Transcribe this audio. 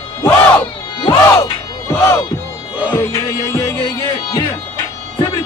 Uou! Uou! Uou! Yeah. Sempre.